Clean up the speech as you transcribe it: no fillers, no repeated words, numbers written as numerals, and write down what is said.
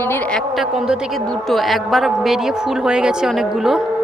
লিলির একটা কন্দ থেকে দুটো একবার বেরিয়ে ফুল হয়ে গেছে অনেকগুলো।